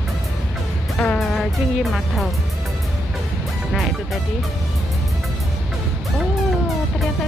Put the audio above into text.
Tsing Yi Matau. Nah, itu tadi. Oh, ternyata.